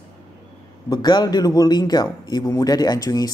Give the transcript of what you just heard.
Begal di Lubuk Linggau, ibu muda dianjungi.